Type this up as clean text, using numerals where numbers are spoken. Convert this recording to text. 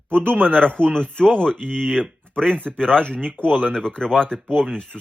Подумай на рахунок цього і, в принципі, раджу ніколи не викривати повністю.